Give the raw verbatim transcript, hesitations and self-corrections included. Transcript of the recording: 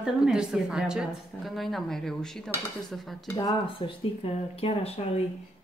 Toată lumea Puteți să știe treaba asta. faceți, Că noi n-am mai reușit, dar puteți să faceți. Da, să știi că chiar așa îi.